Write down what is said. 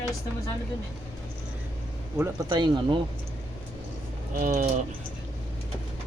Ayos naman sana dun eh. Wala pa tayong ano.